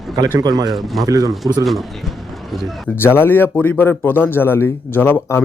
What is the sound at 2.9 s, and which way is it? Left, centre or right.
Speech, left.